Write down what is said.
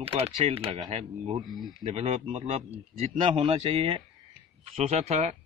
हमको अच्छा ही लगा है, बहुत डेवलप, मतलब जितना होना चाहिए सोचा था।